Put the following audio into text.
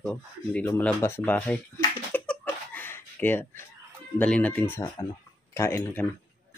Ko, hindi lumalabas sa bahay. Kaya dali natin sa ano, kain kami.